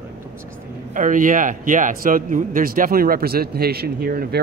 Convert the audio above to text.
Top 16. Yeah. So there's definitely representation here in a very